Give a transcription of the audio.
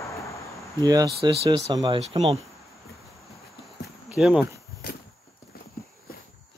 Yes, this is somebody's. Come on. Come on.